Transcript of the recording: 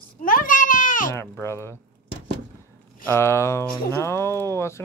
Move that egg! Alright, brother. Oh, no.